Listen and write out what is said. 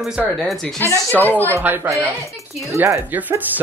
We started dancing. She's so overhyped right now. Cute. Yeah, your fit's so.